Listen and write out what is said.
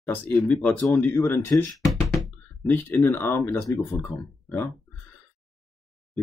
Dass eben Vibrationen, die über den Tisch nicht in den Arm, in das Mikrofon kommen. Ja? Wie